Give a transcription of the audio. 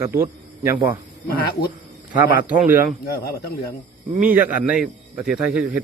กระตุ้ดหยังพอ มหาอุด พระบาททองเหลือง เออพระบาททองเหลือง มีจักอันในประเทศไทยเฮ็ด